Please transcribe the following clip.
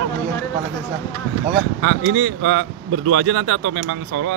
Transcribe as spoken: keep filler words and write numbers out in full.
Kepala desa. Apa? Ah, ini uh, berdua aja nanti atau memang solo?